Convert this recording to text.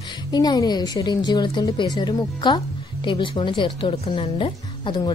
ഇനി അതിന് ശേഷം ഒരു ഇഞ്ചി വെളുത്തുള്ളി പേസ്റ്റ് ഒരു 3/4 ടേബിൾ സ്പൂൺ ചേർത്ത് കൊടുക്കുന്നുണ്ട്. അതും കൂടെ.